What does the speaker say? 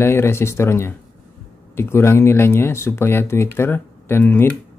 Resistornya dikurangi nilainya supaya tweeter dan mid.